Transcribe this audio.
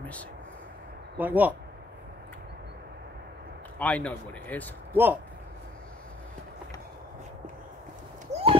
Missing. Like what? I know what it is. What?